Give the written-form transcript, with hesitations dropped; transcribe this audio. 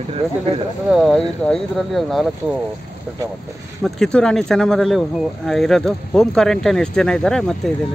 Ventilators 5ರಲ್ಲಿ 4 ಕೆಲಸ ಮಾಡ್ತಾರೆ. ಮತ್ತು ಕಿತ್ತೂರು ರಾಣಿ ಚೆನ್ನಮ್ಮದಲ್ಲಿ ಇರೋದು ಹೋಮ್ ಕ್ವಾರಂಟೈನ್ ಎಷ್ಟು ಜನ ಇದ್ದಾರೆ ಮತ್ತು ಇದೆಲ್ಲ?